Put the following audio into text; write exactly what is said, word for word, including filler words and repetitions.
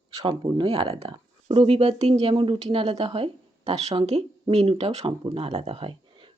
সম্পূর্ণই আলাদা। রবিবার দিন যেমন রুটিন আলাদা হয়, তার সঙ্গে মেনুটাও সম্পূর্ণ আলাদা হয়।